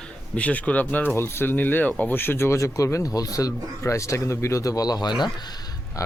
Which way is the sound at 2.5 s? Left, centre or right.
Left.